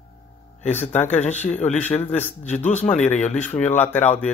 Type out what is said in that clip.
Esse tanque eu lixo ele de duas maneiras. Eu lixo primeiro o lateral dele.